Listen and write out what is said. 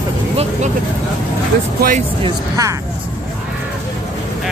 Look at this place is packed.